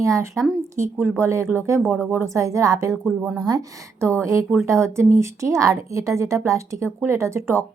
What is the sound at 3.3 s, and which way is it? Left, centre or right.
Speech, right.